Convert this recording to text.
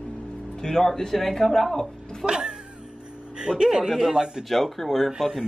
Too dark. This shit ain't coming off. The fuck? What the fuck? I look like the Joker wearing fucking